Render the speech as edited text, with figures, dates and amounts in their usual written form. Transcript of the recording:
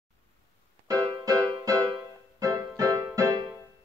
(no speech)